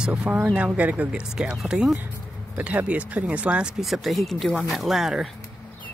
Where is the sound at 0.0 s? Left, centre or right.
Centre.